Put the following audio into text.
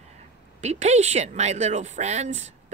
Be patient, my little friends.